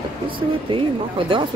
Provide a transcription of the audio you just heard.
Подписывает и маха. Да.